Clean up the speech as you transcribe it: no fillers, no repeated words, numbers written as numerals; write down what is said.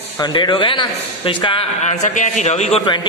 100 हो गया ना। तो इसका आंसर क्या है कि रवि को 20।